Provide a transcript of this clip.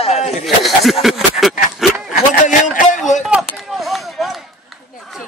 One thing he don't play with.